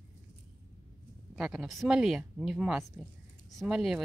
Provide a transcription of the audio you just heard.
Как оно? В смоле, не в масле. В смоле.